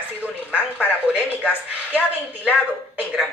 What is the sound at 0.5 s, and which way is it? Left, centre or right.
A woman's voice, right.